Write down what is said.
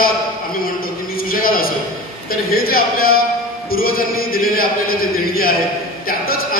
आम्ही म्हणतो की मी सुशेगाद असो, तर हे जे आपल्या पूर्वजांनी दिलेले आपल्याला जे देणगी आहे त्यातच.